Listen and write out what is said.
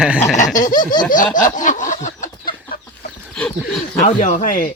เอาเดี๋ยวให้